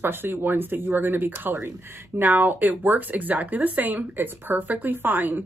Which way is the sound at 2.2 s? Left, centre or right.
Right.